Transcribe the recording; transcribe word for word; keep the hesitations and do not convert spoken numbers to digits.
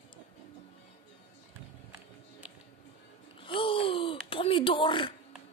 Помидор!